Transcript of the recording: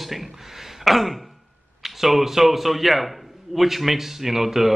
So yeah, which makes, you know, the